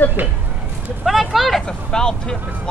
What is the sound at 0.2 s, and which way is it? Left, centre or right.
Speech, right.